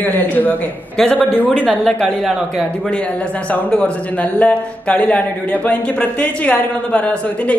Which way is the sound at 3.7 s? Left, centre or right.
Centre.